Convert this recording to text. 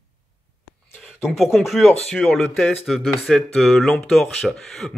Donc pour conclure sur le test de cette lampe torche,